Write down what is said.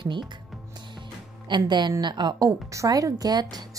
Technique. And then, try to get